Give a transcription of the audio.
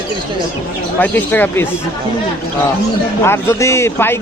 35 টাকা পিস। আর যদি পাই।